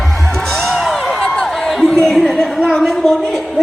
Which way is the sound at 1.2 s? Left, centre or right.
Centre.